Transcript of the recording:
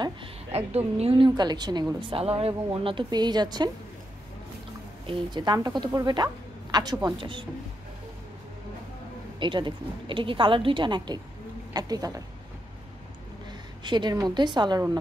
একদম new new collection এগুলো। সালোয়ার এবং ওড়না তো পেয়েই যাচ্ছেন। এই যে দামটা কত পড়বে এটা? 850। এটা দেখুন, এটা কি কালার দুইটা না একটাই? একটাই কালার, শেডের মধ্যে সালোয়ার ওড়না।